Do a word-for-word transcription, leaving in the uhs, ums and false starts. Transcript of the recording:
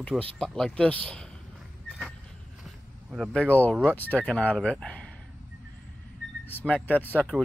To a spot like this with a big old root sticking out of it. Smack that sucker with